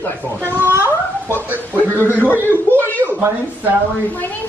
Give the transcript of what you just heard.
Lights on. Hello? What, who are you? Who are you? My name's Sally. My name's